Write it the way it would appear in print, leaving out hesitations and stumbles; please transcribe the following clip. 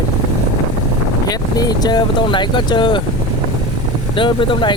เพชรนี่เจอไปตรงไหนก็เจอ เดินไปตรงไหน